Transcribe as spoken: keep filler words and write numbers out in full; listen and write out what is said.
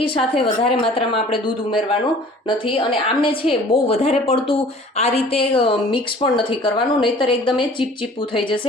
સાથે વધારે માત્રામાં આપણે દૂધ ઉમેરવાનું નથી અને આમને છે બહુ વધારે પડતું આ રીતે મિક્સ પણ નથી કરવાનું, નહીંતર એકદમ એ ચીપચીપું થઈ જશે.